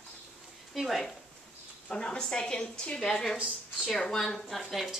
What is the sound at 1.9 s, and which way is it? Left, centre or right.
A woman's voice, centre.